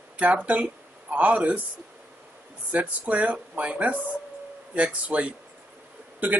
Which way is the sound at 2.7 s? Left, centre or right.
Right.